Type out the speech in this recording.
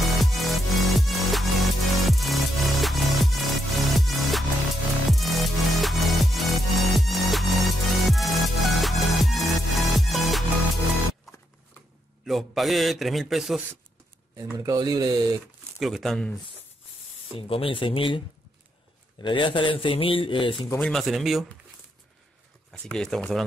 Los pagué 3.000 pesos. En Mercado Libre creo que están 5.000, 6.000. En realidad salen 6.000, 5.000 más el envío. Así que estamos hablando.